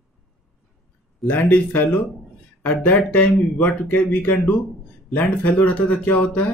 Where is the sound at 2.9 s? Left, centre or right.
Left.